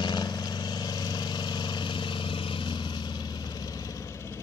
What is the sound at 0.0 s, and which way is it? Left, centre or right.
Vehicle, left.